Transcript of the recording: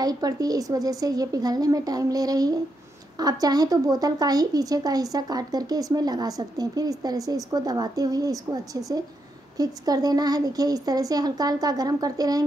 Light पड़ती है, इस वजह से ये पिघलने में टाइम ले रही है। आप चाहें तो बोतल का ही पीछे का हिस्सा काट करके इसमें लगा सकते हैं। फिर इस तरह से इसको दबाते हुए इसको अच्छे से फिक्स कर देना है। देखिए इस तरह से हल्का हल्का गर्म करते रहेंगे।